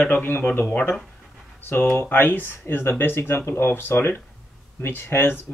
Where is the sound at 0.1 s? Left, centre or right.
Left.